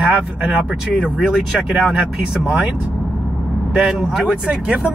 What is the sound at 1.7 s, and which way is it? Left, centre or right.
Speech, centre.